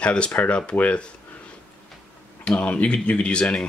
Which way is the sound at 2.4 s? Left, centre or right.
Left.